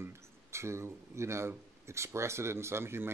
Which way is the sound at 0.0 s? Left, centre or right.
Right.